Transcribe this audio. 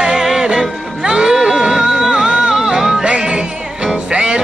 And lonely. Sad.